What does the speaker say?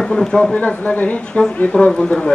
Qilib chopinglar, sizlarga hech kim e'tiroz bildirmaydi.